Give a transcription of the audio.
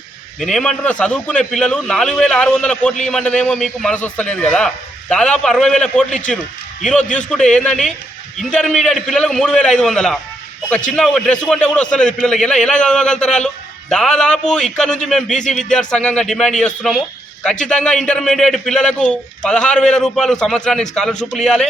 నేనేమంటున్నా, చదువుకునే పిల్లలు 4,600 కోట్లు ఇవ్వమంటేనేమో మీకు మనసు వస్తలేదు కదా. దాదాపు 60,000 కోట్లు ఇచ్చిర్రు. ఈరోజు తీసుకుంటే ఏందండి, ఇంటర్మీడియట్ పిల్లలకు 3,500. ఒక చిన్న ఒక డ్రెస్ కొంటే కూడా వస్తలేదు పిల్లలకి. ఎలా చదవగలుగుతారు వాళ్ళు? దాదాపు ఇక్కడ నుంచి మేము బీసీ విద్యార్థి సంఘంగా డిమాండ్ చేస్తున్నాము, ఖచ్చితంగా ఇంటర్మీడియట్ పిల్లలకు 16,000 రూపాయలు సంవత్సరానికి స్కాలర్షిప్లు ఇవ్వాలి.